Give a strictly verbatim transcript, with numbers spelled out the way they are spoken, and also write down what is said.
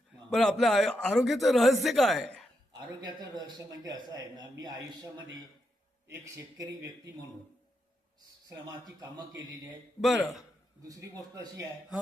बरं, आपल्या आय- आरोग्याचं रहस्य काय आहे? आरोग्याचं रहस्य म्हणजे असं आहे ना, मी आयुष्यामध्ये एक शेतकरी व्यक्ती म्हणून श्रमाची कामं केलेली आहेत. बरं. दुसरी गोष्ट अशी आहे.